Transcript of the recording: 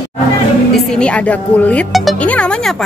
Di sini ada kulit. Ini namanya apa?